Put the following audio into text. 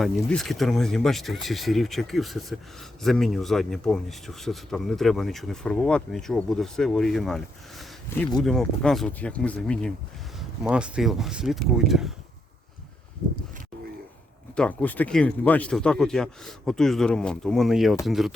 Задні диски тормозні, бачите, ці всі рівчаки, все це заміню заднє повністю. Все це там не треба нічого не фарбувати, нічого, буде все в оригіналі. І будемо показувати, як ми замінюємо мастило. Слідкуйте. Так, ось такі, бачите, отак от я готуюсь до ремонту. У мене є от.